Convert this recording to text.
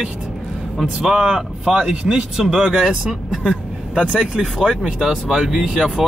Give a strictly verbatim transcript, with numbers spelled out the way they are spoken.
Und zwar fahre ich nicht zum Burger essen. Tatsächlich freut mich das, weil wie ich ja vorhin